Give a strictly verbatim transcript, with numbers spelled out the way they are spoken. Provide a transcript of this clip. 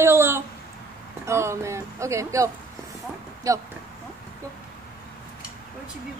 Hello. Oh man. Okay, go. Go. Go. Where'd you be?